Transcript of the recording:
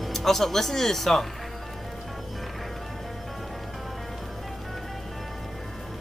Also, listen to this song.